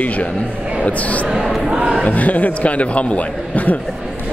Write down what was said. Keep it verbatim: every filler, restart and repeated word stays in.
Asian, it's it's kind of humbling.